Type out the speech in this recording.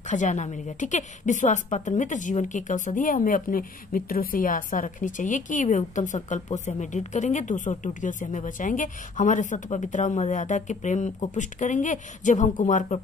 खजाना मिल गया। ठीक है, विश्वास पात्र मित्र जीवन की एक औषधि है। हमें अपने मित्रों से यह आशा रखनी चाहिए कि वे उत्तम संकल्पों से हमें दृढ़ करेंगे, दोषों और त्रुटियों से हमें बचाएंगे, हमारे सत्य पवित्रता और मर्यादा के प्रेम को पुष्ट करेंगे। जब हम कुमार पर।